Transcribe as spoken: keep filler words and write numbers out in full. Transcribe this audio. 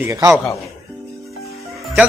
ठीक है, खाओ खाओ। चल।